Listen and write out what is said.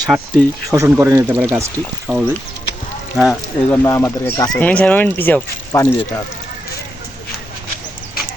সারটি শোষণ করে নিতে পারে গাছটি সহজেই। হ্যাঁ, এই জন্য আমাদেরকে গাছের পানি দিতে হবে।